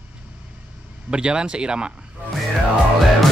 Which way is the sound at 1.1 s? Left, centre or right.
Right.